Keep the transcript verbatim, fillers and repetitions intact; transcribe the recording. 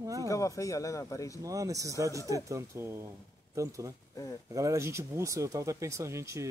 Ficava feia lá na parede. Não há necessidade de ter tanto, tanto, né? É. A galera, a gente busca, eu tava até pensando, a gente.